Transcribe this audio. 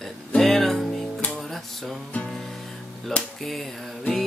Entender a mi corazón lo que había.